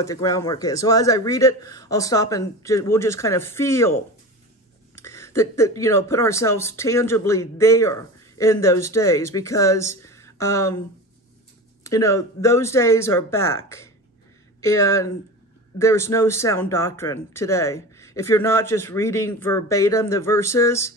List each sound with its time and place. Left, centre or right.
0.0 s speech: centre
4.9 s speech: centre
11.8 s speech: centre
14.6 s speech: centre